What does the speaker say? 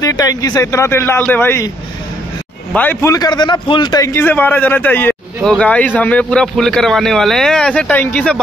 टैंकी से इतना तेल डाल दे भाई, भाई फुल कर देना, फुल टैंकी से बाहर जाना चाहिए। तो गाइस हमें पूरा फुल करवाने वाले हैं, ऐसे टैंकी से।